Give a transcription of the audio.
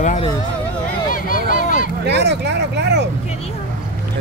Claro, claro, claro. ¿Qué dijo?